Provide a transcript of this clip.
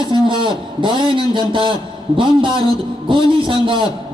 डरेनन् जनता, बम बारुद गोलीसँग।